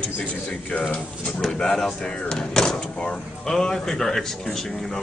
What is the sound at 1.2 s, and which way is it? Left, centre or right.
Speech, centre.